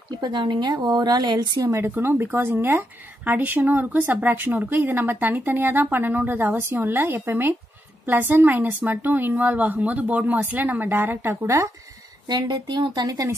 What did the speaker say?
இப்போ கவனிங்க, overall LCM எடுக்கணும். Because இங்கே அடிஷனும் இருக்கும், சப்ராக்ஷனும் இருக்கும். இது நம்ம தனித்தனியாக தான் பண்ணணுன்றது அவசியம் இல்லை. எப்பவுமே plus and minus மட்டும் இன்வால்வ் ஆகும்போது போர்ட் மாஸில் நம்ம டைரெக்டாக கூட ரெண்டுத்தையும் தனித்தனி.